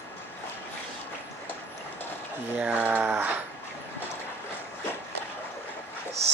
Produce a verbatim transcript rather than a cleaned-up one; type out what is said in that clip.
いやー。